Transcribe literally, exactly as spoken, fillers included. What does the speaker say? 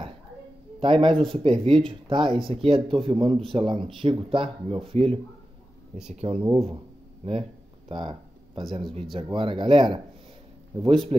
Tá aí mais um super vídeo, tá? Esse aqui eu tô filmando do celular antigo, tá? Meu filho. Esse aqui é o novo, né? Tá fazendo os vídeos agora, galera. Eu vou explicar.